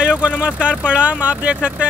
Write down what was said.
भाइयों को नमस्कार, प्रणाम। आप देख सकते हैं।